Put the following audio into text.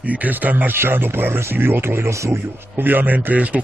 Y que están marchando para recibir otro de los suyos. Obviamente esto